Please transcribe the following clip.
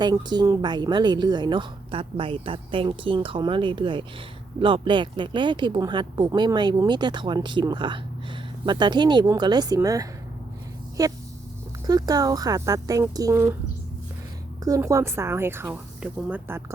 แต่งกิ่งใบมาเรื่อยๆเนาะตัดใบตัดแต่งกิ่งเขามาเรื่อยๆรอบแรกแรกๆที่บุ๋มหัดปลูกใหม่ๆบุ๋มมีแต่ถอนถิ่มค่ะ บัดตาที่นี่บุ๋มก็เลยสิมา เฮ็ด คือเก่าค่ะ ตัดแต่งกิ่ง คืนความสาวให้เขา เดี๋ยวบุ๋มมาตัดก่อน